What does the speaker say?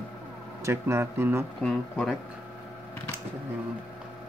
Check natin, no, kung correct. Yung